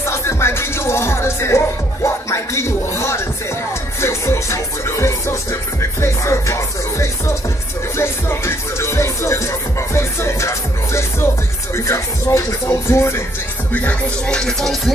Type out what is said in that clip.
Sauce, it might give you a heart attack. Might give you a heart attack. Flex up, flex up, flex up, flex up, flex up, flex up, flex up, flex up. We got some smoke in 420. We got some smoke in 420.